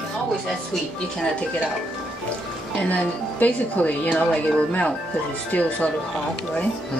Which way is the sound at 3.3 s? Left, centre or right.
Left.